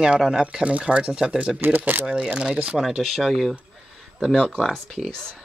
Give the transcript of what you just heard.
Out on upcoming cards and stuff. There's a beautiful doily, and then I just wanted to show you the milk glass piece.